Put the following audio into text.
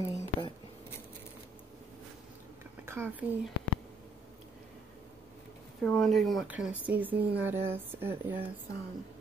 But got my coffee. If you're wondering what kind of seasoning that is, it is.